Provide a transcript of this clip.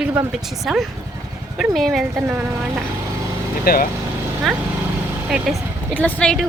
పంపించేసాం. ఇప్పుడు మేము వెళ్తున్నాం అనమాట. పెట్టేసా ఇట్లా స్ట్రైట్గా.